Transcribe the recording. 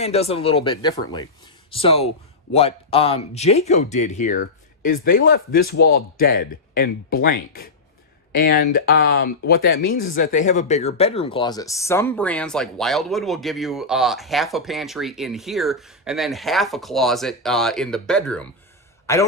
Does it a little bit differently. So what Jayco did here is they left this wall dead and blank. And what that means is that they have a bigger bedroom closet. Some brands like Wildwood will give you half a pantry in here and then half a closet in the bedroom. I don't